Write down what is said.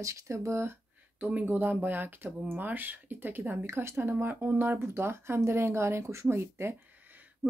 Kitabı. Domingo'dan bayağı kitabım var. İthaki'den birkaç tane var. Onlar burada. Hem de rengarenk, hoşuma gitti.